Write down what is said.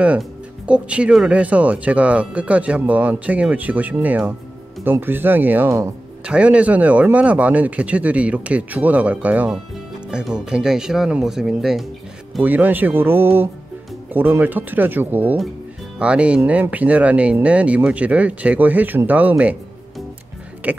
꼭 치료를 해서 제가 끝까지 한번 책임을 지고 싶네요. 너무 불쌍해요. 자연에서는 얼마나 많은 개체들이 이렇게 죽어나갈까요? 아이고, 굉장히 싫어하는 모습인데, 뭐 이런 식으로 고름을 터트려주고 안에 있는 비늘 안에 있는 이물질을 제거해 준 다음에.